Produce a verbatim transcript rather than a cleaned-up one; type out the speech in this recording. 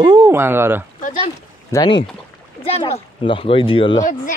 ऊ उहाँ गएर जाने? ल गइदियो ल।